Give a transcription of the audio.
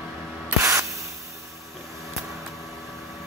(no speech)